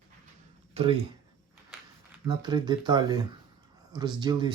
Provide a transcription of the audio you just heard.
На три деталі розділив.